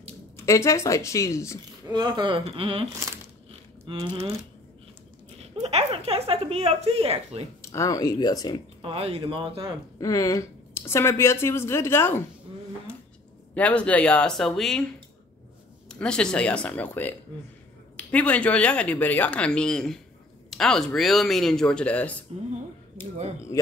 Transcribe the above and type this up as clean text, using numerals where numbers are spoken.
It tastes like cheese. Mm-hmm. Mm-hmm. It actually tastes like a BLT, actually. I don't eat BLT. Oh, I eat them all the time. Summer BLT was good to go. Mm-hmm. That was good, y'all. So let's just tell y'all something real quick. People in Georgia, y'all gotta do better. Y'all kind of mean. I was real mean in Georgia to us. Mm-hmm. You were.